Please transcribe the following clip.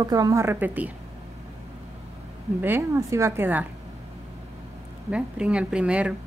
Lo que vamos a repetir. ¿Ven? Así va a quedar. ¿Ven? En el primer